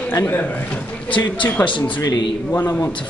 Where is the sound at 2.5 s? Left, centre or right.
Left.